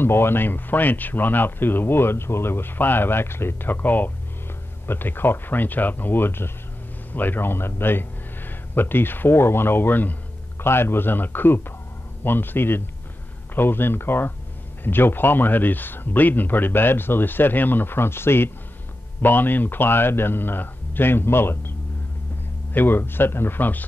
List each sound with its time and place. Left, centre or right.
0.0 s speech: left